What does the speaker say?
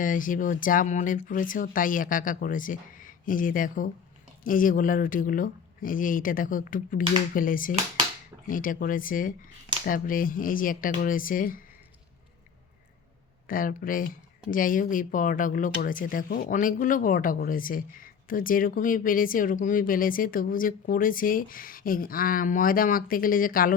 হিসেবে ও যা মনে পড়েছে ও তাই একা একা করেছে। এই যে দেখো, এই যে গোলা রুটিগুলো, এই যে এইটা দেখো একটু পুড়িয়েও ফেলেছে, এইটা করেছে। তারপরে এই যে একটা করেছে, তারপরে যাই হোক এই পরোটাগুলো করেছে। দেখো অনেকগুলো পরোটা করেছে। তো যেরকমই পেরেছে ওরকমই বেলেছে, তবু যে করেছে। এই ময়দা মাখতে গেলে যে কালো।